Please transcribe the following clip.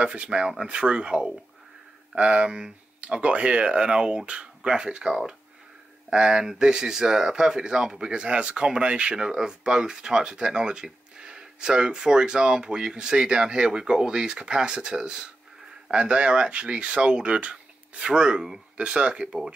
Surface mount and through hole. I've got here an old graphics card, and this is a perfect example because it has a combination of both types of technology. So for example, you can see down here we've got all these capacitors, and they are actually soldered through the circuit board.